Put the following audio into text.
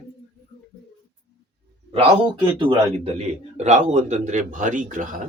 ರಾಹು ಕೇತುಗಳಾಗಿದ್ದಲ್ಲಿ, ರಾಹು ಅಂತಂದರೆ ಭಾರೀ ಗ್ರಹ.